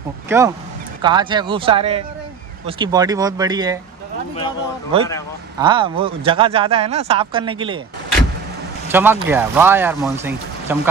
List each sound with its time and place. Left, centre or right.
0.3 s speech: centre
5.6 s speech: centre
8.8 s speech: centre